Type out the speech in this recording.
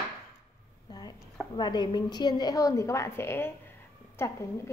Đấy. Và để mình chiên dễ hơn thì các bạn sẽ chặt thành những cái.